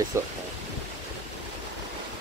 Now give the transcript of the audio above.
色。